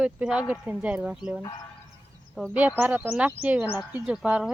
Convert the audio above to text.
પછી આગળ થઈને જાહેર વાટ લેવાની. તો બે ભારા તો નાખી આવ્યા, ત્રીજો ભારો.